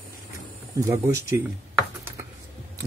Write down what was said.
Dla gości i